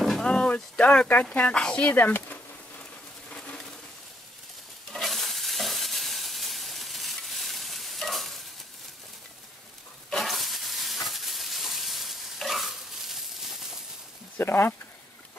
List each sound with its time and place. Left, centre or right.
0.2 s a sound: centre
1.5 s speech: centre
1.9 s speech: left
4.9 s stir: centre
10.1 s stir: centre
14.4 s speech: left